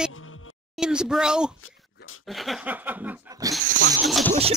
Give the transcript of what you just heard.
Bro. Push.